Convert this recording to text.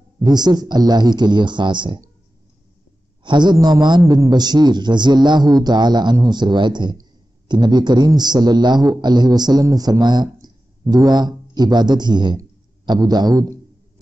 भी सिर्फ अल्लाह ही के लिए ख़ास है। हज़रत नौमान बिन बशीर रज़ी अल्लाह तआला अन्हु से रिवायत है कि नबी करीम सल्लल्लाहु अलैहि वसल्लम ने फरमाया, दुआ इबादत ही है। अबू दाऊद।